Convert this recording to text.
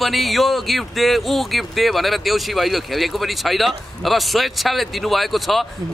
पनि यो gift they ऊ gift they भनेर देउसी भैलो खेलेको पनि छैन र स्वेच्छाले दिनुभएको छ।